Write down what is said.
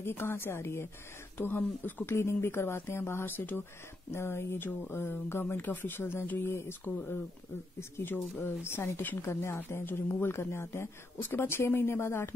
कि कहाँ से आ रही है। तो हम उसको क्लीनिंग भी करवाते हैं बाहर से, जो ये जो गवर्नमेंट के ऑफिशियल्स हैं जो ये इसकी जो सैनिटेशन करने आते हैं, जो रिमूवल करने आते हैं, उसके बाद 6 महीने बाद 8।